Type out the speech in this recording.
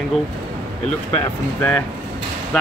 Angle. It looks better from there.